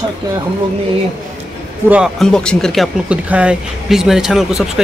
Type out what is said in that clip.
क्या हम लोग ने ये पूरा अनबॉक्सिंग करके आप लोग को दिखाया है। प्लीज़ मेरे चैनल को सब्सक्राइब।